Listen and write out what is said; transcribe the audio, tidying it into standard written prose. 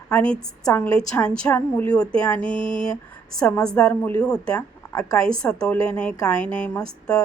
आणि चांगले छान छान मुली होते आणि समजदार मुली होत्या. काही सतवले नाही, काय नाही, मस्त.